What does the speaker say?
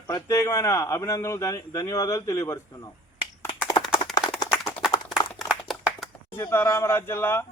ప్రత్యేకమైన అభినందనలు, ధన్యవాదాలు తెలియపరుస్తున్నాం. సీతారామరాజు జిల్లా.